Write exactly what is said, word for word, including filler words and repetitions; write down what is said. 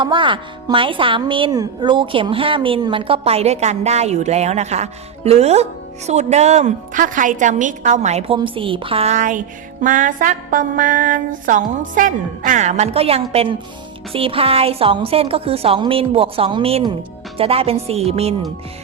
ว่าไหมสามมิลรูเข็มห้ามิลมันก็ไปด้วยกันได้อยู่แล้วนะคะ หรือสูตรเดิมถ้าใครจะ mix เอาไหมพรมสี่พาย มาสักประมาณ สอง เส้น อ่า มันก็ยังเป็นสี่พาย สอง เส้นก็คือ สอง มิลบวก สอง มิล จะได้เป็น สี่ มิล